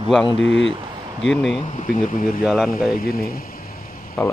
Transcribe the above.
Buang di gini, di pinggir-pinggir jalan kayak gini. Kalau